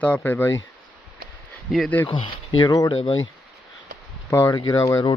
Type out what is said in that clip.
ताप है भाई। ये देखो, ये रोड है भाई, पहाड़ गिरा हुआ है रोड।